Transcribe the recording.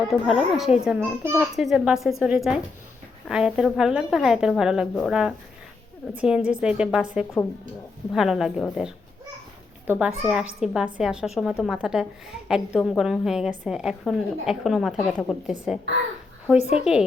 অত ভালো না, সেই জন্য তো ভাবছি যে বাসে চড়ে যাই, আয়াতেরও ভালো লাগবে, হায়াতেরও ভালো লাগবে। ওরা সিএনজি চাইতে বাসে খুব ভালো লাগে ওদের। তো বাসে আসছি, বাসে আসার সময় তো মাথাটা একদম গরম হয়ে গেছে, এখনও মাথা ব্যথা করতেছে। হয়েছে কি,